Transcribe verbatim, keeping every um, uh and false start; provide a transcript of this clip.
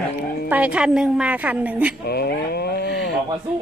ไปคันหนึ่งมาคันหนึ่ง โอ้ บอกว่าสู้